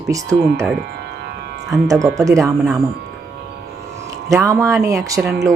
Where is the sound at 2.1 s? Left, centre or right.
Centre.